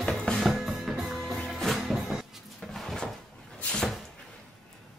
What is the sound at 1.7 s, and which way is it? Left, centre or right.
Music, centre.